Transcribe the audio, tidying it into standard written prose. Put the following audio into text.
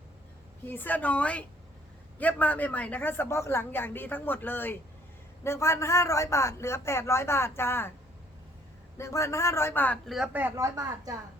ผีเสื้อน้อย เย็บมาใหม่ๆนะคะสะบอกหลังอย่างดีทั้งหมดเลย 1,500 บาท เหลือ 800 บาทจ้า 1,500 บาท เหลือ 800 บาทจ้า